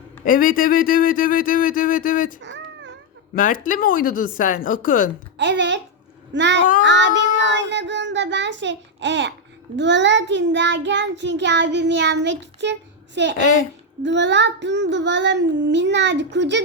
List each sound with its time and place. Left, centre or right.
0.3 s speech: left
2.4 s cat: right
3.3 s speech: left
5.4 s child singing: right